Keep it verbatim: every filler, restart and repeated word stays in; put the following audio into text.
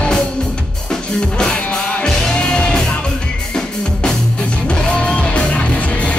To rise my head, I believe this world I can see.